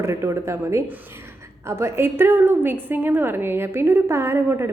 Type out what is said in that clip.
ഇട്ട് കൊടുത്താൽ മതി. അപ്പോൾ ഇത്രയേ ഉള്ളൂ മിക്സിംഗ് എന്ന് പറഞ്ഞു കഴിഞ്ഞാൽ. പിന്നെ ഒരു പാൻ അങ്ങോട്ട്.